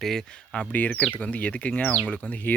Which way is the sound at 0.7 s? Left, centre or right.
Left.